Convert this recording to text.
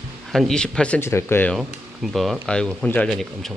한 28cm 될 거예요. 한번, 아이고, 혼자 하려니까 엄청.